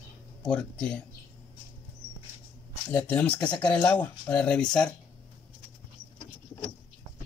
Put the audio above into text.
Porque le tenemos que sacar el agua para revisar.